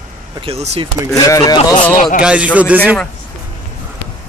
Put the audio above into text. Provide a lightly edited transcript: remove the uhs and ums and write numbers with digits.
Okay, let's see if my Yeah, hold on. Guys, you feel dizzy?